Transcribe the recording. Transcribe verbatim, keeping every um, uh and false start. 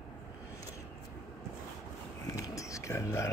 Get these guys out.